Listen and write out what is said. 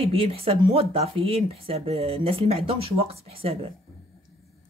بحساب موظفين، بحساب الناس اللي ما عندهمش وقت، بحساب.